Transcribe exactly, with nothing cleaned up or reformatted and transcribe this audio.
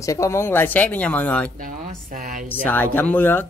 Sẽ có món lai xét đó nha mọi người. Đó, xài xài chấm muối ớt.